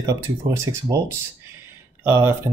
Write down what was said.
Up to 46 volts. If